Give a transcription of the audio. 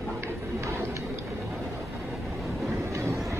(no speech)